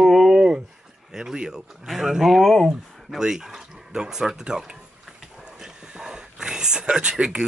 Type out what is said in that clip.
And Leo. Lee, don't start the talking. He's such a